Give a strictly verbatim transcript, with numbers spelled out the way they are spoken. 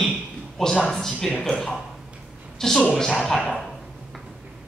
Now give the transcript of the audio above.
或是让自己变得更好，这是我们想要看到的。